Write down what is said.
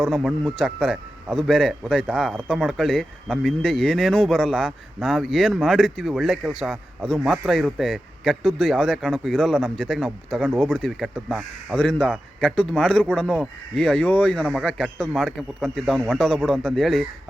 ಅವ್ರನ್ನ ಮಣ್ಣು ಮುಚ್ಚಾಕ್ತಾರೆ, ಅದು ಬೇರೆ, ಗೊತ್ತಾಯ್ತಾ? ಅರ್ಥ ಮಾಡ್ಕೊಳ್ಳಿ. ನಮ್ಮ ಹಿಂದೆ ಏನೇನೂ ಬರಲ್ಲ. ನಾವು ಏನು ಮಾಡಿರ್ತೀವಿ ಒಳ್ಳೆ ಕೆಲಸ ಅದು ಮಾತ್ರ ಇರುತ್ತೆ, ಕೆಟ್ಟದ್ದು ಯಾವುದೇ ಕಾರಣಕ್ಕೂ ಇರೋಲ್ಲ. ನಮ್ಮ ಜೊತೆಗೆ ನಾವು ತಗೊಂಡು ಹೋಗ್ಬಿಡ್ತೀವಿ ಕೆಟ್ಟದನ್ನ. ಅದರಿಂದ ಕೆಟ್ಟದ್ದು ಮಾಡಿದ್ರು ಕೂಡ ಈ ಅಯ್ಯೋ ಈ ನನ್ನ ಮಗ ಕೆಟ್ಟದ್ದು ಮಾಡ್ಕೊಂಡು ಕುತ್ಕೊಂತಿದ್ದ, ಅವ್ನು ಹೊಂಟೋದ ಬಿಡು ಅಂತಂದು ಹೇಳಿ.